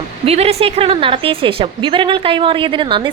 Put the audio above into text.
വിവരശേഖരണം നടത്തിയ ശേഷം വിവരങ്ങൾ കൈമാറിയതിന് നന്ദി.